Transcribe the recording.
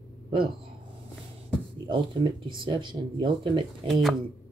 Well, the ultimate deception, the ultimate pain.